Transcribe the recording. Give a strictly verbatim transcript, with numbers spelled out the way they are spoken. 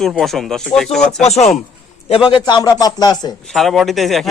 প্রচুর পশম দর্শক দেখতে প্রচুর পাচ্ছেন, পশম এবং এর চামড়া পাতলা আছে। সারা বডিতে একই।